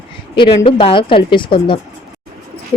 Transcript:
ఈ రెండు బాగా కలిపేసుకుందాం.